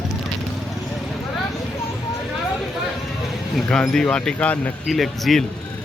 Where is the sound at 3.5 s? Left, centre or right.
Centre.